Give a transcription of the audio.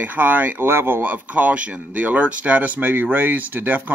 A high level of caution. The alert status may be raised to DEFCON.